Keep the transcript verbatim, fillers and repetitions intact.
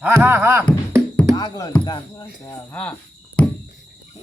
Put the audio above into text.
হ্যাঁ হ্যাঁ হ্যাঁ। পাগল গান। হ্যাঁ।